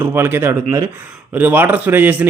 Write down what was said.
రూపాయలకైతే అడుగుతున్నారు. Water spray చేసిన.